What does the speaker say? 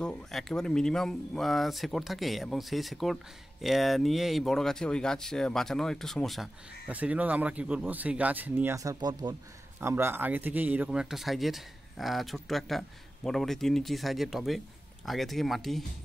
একেবারে মিনিমাম শেকড় থাকে এবং সেই শেকড় নিয়ে এই বড় গাছে ওই গাছ বাঁচানো একটু সমস্যা। তা সেই জন্য আমরা কী করব, সেই গাছ নিয়ে আসার পর পর আমরা আগে থেকেই এরকম একটা সাইজের ছোট্ট একটা মোটামুটি 3 ইঞ্চি সাইজের টবে আগে থেকে মাটি